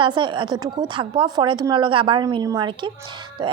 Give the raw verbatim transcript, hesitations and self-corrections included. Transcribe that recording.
আছে এতটুকু থাকবো, পরে তোমরা লগে আবার মিলবো আর কি। তো।